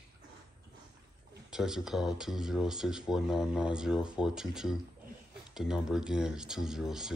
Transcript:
Text or call 206-499-0422. The number again is 206.